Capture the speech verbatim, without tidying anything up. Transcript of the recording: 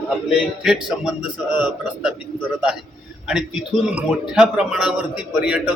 आपले थेट संबंध स- प्रस्थापित करत आहे आणि तिथून मोठ्या प्रमाणावरती पर्यटक.